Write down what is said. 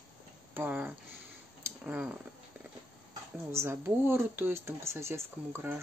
по забору, то есть там по соседскому гаражу.